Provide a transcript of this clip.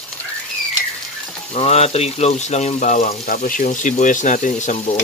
Mga 3 cloves lang yung bawang. Tapos yung sibuyas natin, isang buong.